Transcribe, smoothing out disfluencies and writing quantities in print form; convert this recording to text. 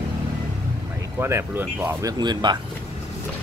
Máy quá đẹp luôn, vỏ viết nguyên bản.